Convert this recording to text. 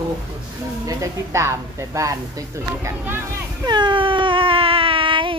เดี๋ยวจะติดตามไปบ้านตุ้ยๆ กัน เอ้ย